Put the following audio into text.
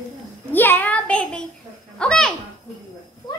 Yeah, baby. Okay. What?